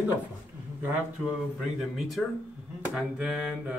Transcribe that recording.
End of line. You have to bring the meter and then.